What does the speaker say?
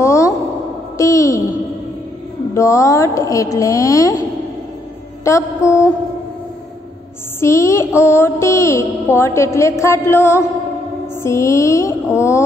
T, dot એટલે ટપકું. COT, કોટ એટલે ખાટલો. CO.